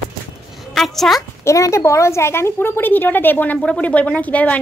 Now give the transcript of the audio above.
আচ্ছা, এরকম একটা বড় জায়গা, আমি পুরোপুরি ভিডিওটা দেবো না, পুরোপুরি বলবো না কীভাবে।